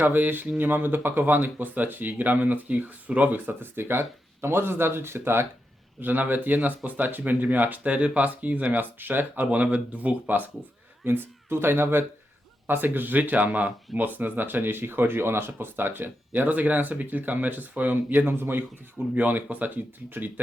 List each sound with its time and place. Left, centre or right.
0.0 s speech: right
11.0 s speech: right
18.9 s speech: right